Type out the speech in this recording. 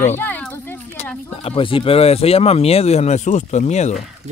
Ah, pues sí, pero eso llama miedo, hija, no es susto, es miedo.